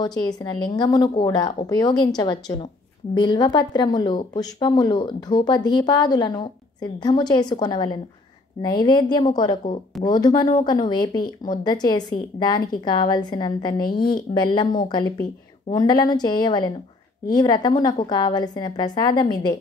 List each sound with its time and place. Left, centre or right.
0.0 s speech: centre
13.7 s a woman's voice: left
14.3 s speech: centre